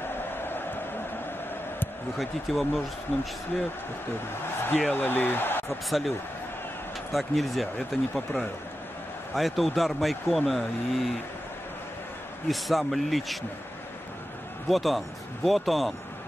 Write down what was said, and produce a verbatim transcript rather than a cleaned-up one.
Вы хотите во множественном числе повторить? Сделали. Абсолютно. Так нельзя, это не по правилам. А это удар Майкона и, и сам лично. Вот он, вот он.